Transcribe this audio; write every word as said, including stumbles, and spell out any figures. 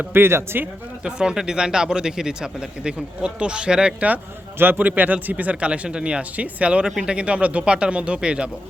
পেয়ে যাচ্ছি। তো ফ্রন্টের ডিজাইনটা আবারও দেখিয়ে দিচ্ছি আপনাদেরকে। দেখুন কত সেরা একটা জয়পুরি প্যাটেল থ্রি পিসের কালেকশনটা নিয়ে আসছি। সালোয়ারের প্রিন্টটা কিন্তু আমরা দোপাট্টার মধ্যেও পেয়ে যাব।